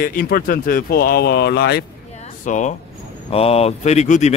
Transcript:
Important for our life. So, very good event.